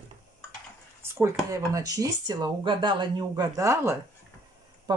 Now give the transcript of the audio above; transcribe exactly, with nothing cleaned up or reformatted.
Сколько я его начистила, угадала, не угадала.